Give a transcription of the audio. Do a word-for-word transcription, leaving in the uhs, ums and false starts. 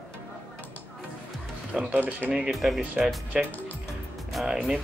Contoh di sini kita bisa cek, nah, ini.